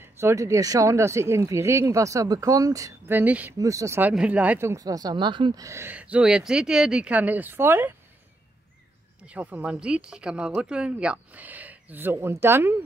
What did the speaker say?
Solltet ihr schauen, dass ihr irgendwie Regenwasser bekommt. Wenn nicht, müsst ihr es halt mit Leitungswasser machen. So, jetzt seht ihr, die Kanne ist voll. Ich hoffe, man sieht. Ich kann mal rütteln. Ja. So, und dann